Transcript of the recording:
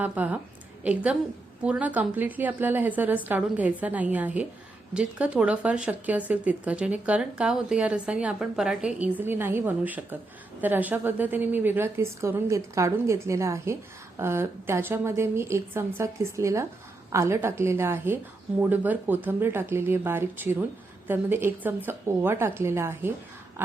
पहा, एकदम पूर्ण कम्प्लिटली आपल्याला ह्याचा रस काढून घ्यायचा नाही आहे, जितकं थोडंफार शक्य असेल तितकं, जेणेकरून का होतं या रसाने आपण पराठे इझिली नाही बनवू शकत. तर अशा पद्धतीने मी वेगळा किस काढून घेतलेला आहे. त्याच्यामध्ये मी 1 चमचा किसलेला आलं टाकलेलं आहे, मूठभर कोथिंबीर टाकलेली आहे बारीक चिरून, त्यामध्ये 1 चमचा ओवा टाकलेला आहे.